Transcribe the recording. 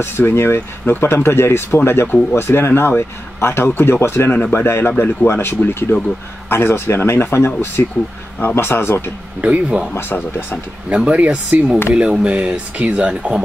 Sisi wenyewe, na ukipata mtu hajarespond, haja kuwasiliana nawe, atakuja kuwasiliana na baadaye, labda alikuwa ana shughuli kidogo, anaweza wasiliana na inafanya usiku, masaa zote. Ndio hivyo. Masaa zote. Asante. Nambari ya simu vile umesikiza ni kwamba.